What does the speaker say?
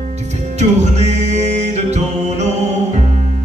Tu fais tourner de ton nom.